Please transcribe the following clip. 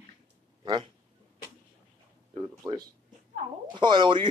Huh? You the police? No. Oh, what are you?